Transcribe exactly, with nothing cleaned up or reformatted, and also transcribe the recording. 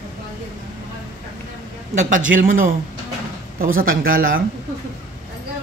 Nagpa-gel mo, no? Tapos natanggal lang. Tanggal.